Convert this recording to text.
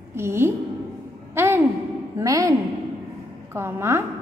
E N, men, comma.